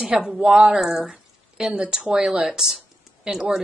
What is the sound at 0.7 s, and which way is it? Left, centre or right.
Speech, centre.